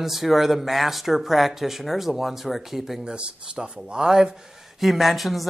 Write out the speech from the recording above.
Who are the master practitioners, the ones who are keeping this stuff alive. He mentions